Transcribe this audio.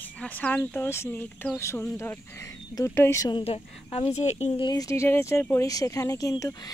শান্ত, স্নিগ্ধ, সুন্দর, দুটোই সুন্দর। আমি যে ইংলিশ লিটারেচার পড়ি সেখানে কিন্তু